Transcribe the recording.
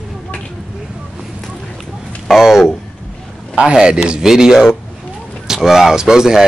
Oh, I had this video. Well, I was supposed to have.